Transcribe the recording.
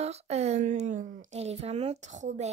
Elle est vraiment trop belle.